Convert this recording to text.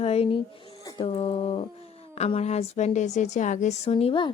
হয়নি। তো আমার হাজব্যান্ড এসেছে আগের শনিবার।